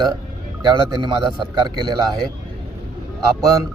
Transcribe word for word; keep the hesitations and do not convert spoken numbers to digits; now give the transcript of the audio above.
त्यावेळेला त्यांनी माझा सत्कार केलेला आहे. आपण.